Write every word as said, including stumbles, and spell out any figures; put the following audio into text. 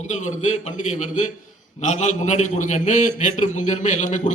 பொங்கல் வருது, பண்டிகை வருது, நாலு நாள் முன்னாடியே கொடுங்கன்னு நேற்று முன்தினமே எல்லாமே.